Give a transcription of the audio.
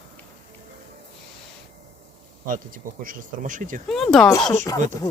А, ты типа хочешь растормошить их? Ну да, щоб Чтобы этот.